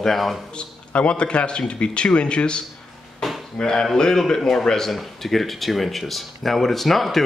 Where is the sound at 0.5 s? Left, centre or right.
Left.